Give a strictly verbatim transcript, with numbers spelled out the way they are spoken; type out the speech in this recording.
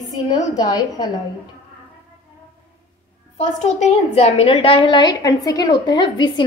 Vicinal dihalide. First होते हैं geminal dihalide and second होते हैं विसिनल।